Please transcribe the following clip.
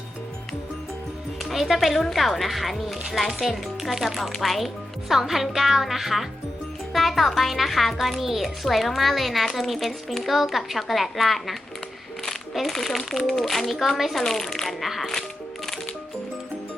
อันนี้จะเป็นรุ่นเก่านะคะ นี่ลายเส้นก็จะบอกไว้ 2,009นะคะ ลายต่อไปนะคะก็นี่สวยมากๆเลยนะ จะมีเป็น sprinkle กับช็อกโกแลตราดนะ เป็นสีชมพู อันนี้ก็ไม่ slow เหมือนกันนะคะ